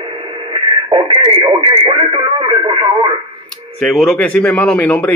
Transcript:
Ok, ¿cuál es tu nombre, por favor? Seguro que sí, mi hermano, mi nombre es